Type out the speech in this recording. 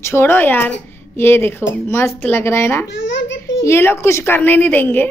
छोड़ो यार, ये देखो मस्त लग रहा है ना। ये लोग कुछ करने नहीं देंगे।